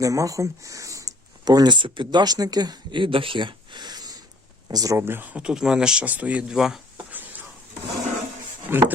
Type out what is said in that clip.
Махом повністю піддашники і дахи зроблю. Отут в мене ще стоїть два.